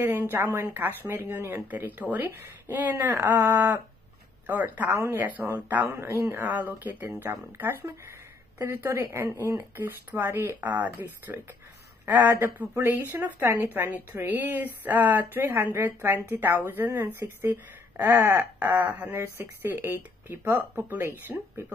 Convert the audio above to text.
In Jammu and Kashmir Union Territory, in or town, yes, small town in located in Jammu and Kashmir Territory and in Kishtwari district. The population of 2023 is 320,168 people. Population.